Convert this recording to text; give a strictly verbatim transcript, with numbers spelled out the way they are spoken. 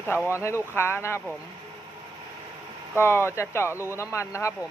ถาวรให้ลูกค้านะครับผม ก็จะเจาะรูน้ำมันนะครับผม